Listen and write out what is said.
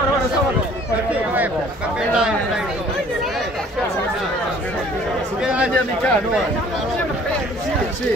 Sì, sì.